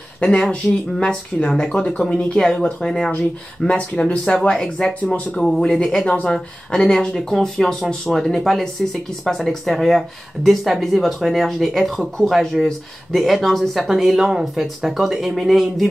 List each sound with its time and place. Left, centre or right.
0.2 s speech: centre
3.1 s speech: left; by 15.9 s centre